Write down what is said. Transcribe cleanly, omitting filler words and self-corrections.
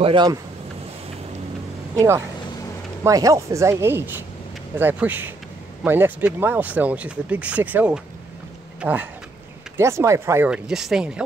But, you know, my health as I age, as I push my next big milestone, which is the big 6-0, that's my priority, just staying healthy.